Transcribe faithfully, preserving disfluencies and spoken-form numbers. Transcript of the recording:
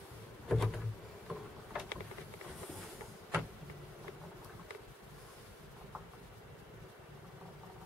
(no speech)